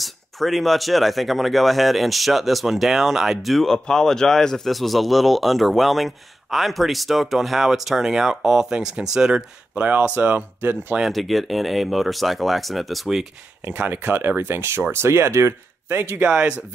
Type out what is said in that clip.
Pretty much it. I think I'm going to go ahead and shut this one down. I do apologize if this was a little underwhelming. I'm pretty stoked on how it's turning out, all things considered, but I also didn't plan to get in a motorcycle accident this week and kind of cut everything short. So yeah, dude, thank you guys.